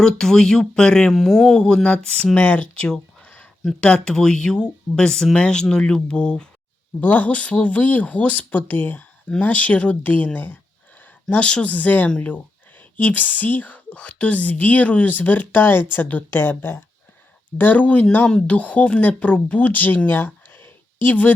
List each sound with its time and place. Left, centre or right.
0.0 s speech: centre
1.1 s speech: centre
7.0 s speech: left
11.0 s a sound: left
11.7 s speech: left
17.6 s speech: left